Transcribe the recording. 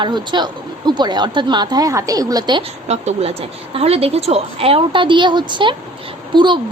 আর হচ্ছে উপরে অর্থাৎ মাথায়, হাতে, এগুলোতে রক্তগুলো যায়। তাহলে দেখেছো অ্যাওর্টা দিয়ে হচ্ছে পুরো